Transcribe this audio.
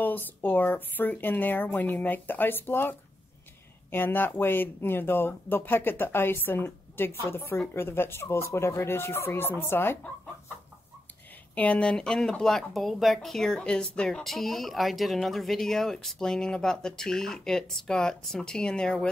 Or fruit in there when you make the ice block. And that way, you know, they'll peck at the ice and dig for the fruit or the vegetables, whatever it is you freeze inside. And then in the black bowl back here is their tea. I did another video explaining about the tea. It's got some tea in there with